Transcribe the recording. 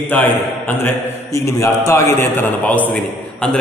ಇದೆ. ಅಂದ್ರೆ ಈಗ ನಿಮಗೆ ಅರ್ಥ ಆಗಿದೆ ಅಂತ ನಾನು ಭಾವಿಸ್ತಿದ್ದೀನಿ. ಅಂದ್ರೆ.